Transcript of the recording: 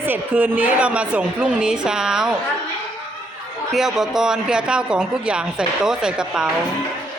เสร็จคืนนี้เรามาส่งพรุ่งนี้เช้า เคลียร์อุปกรณ์เคลียร์ข้าวของทุกอย่างใส่โต๊ะใส่กระเป๋า